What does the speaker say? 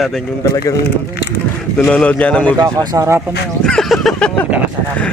Natin kung talagang nanonood nga ng movie sila. Nagkakasarapan na yun. Nagkakasarapan.